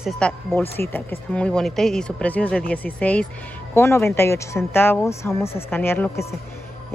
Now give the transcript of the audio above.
Esta bolsita que está muy bonita y su precio es de 16.98 centavos. Vamos a escanear lo que se.